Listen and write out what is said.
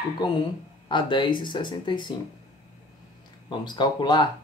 Do comum a 10,65. Vamos calcular?